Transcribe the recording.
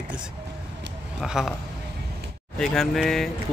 আহা, এখানে।